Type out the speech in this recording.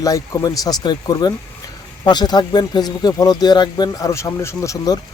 Like, comment, subscribe করবেন, পাশে থাকবেন, ফেসবুকে ফলো দিয়ে রাখবেন। আরও সামনে সুন্দর সুন্দর।